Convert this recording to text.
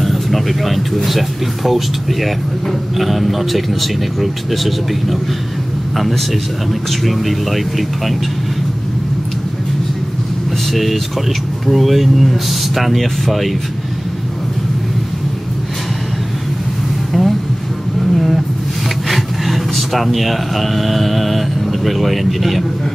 For not replying to his FB post, but yeah, I'm not taking the scenic route. This is a Beano, and this is an extremely lively pint. This is Cottage Brewing Stanier 5. Stanier and the Railway Engineer.